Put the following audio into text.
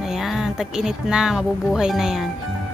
Ayan, tag-init na, mabubuhay na yan.